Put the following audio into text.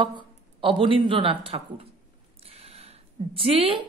অবনীন্দ্রনাথ ঠাকুর। যে